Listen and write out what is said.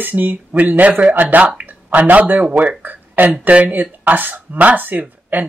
Disney will never adapt another work and turn it as massive and